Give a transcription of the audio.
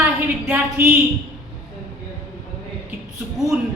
आहे विद्यार्थी की चुकून.